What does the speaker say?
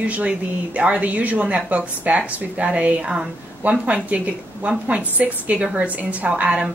Usually are the usual netbook specs. We've got a 1.6 gigahertz Intel Atom.